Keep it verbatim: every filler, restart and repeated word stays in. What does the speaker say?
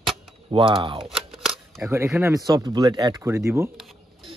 Wow, এখন এখানে আমি soft bullet add করে দিব।